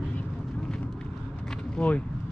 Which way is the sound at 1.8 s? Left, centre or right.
Centre.